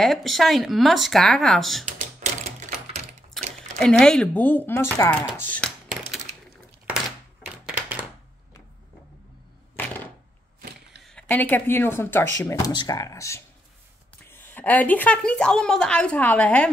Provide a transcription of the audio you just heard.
Heb, zijn mascara's. Een heleboel mascara's. En ik heb hier nog een tasje met mascara's. Die ga ik niet allemaal eruit halen, hè?